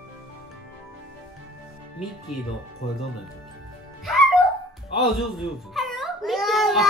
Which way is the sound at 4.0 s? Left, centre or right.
Centre.